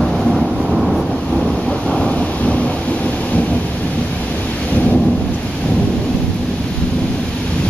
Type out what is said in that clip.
(no speech)